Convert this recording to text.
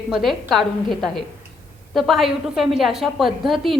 मध्ये काढून घेत आहे. तर पहा यूट्यूब फॅमिली, अशा पद्धतीने.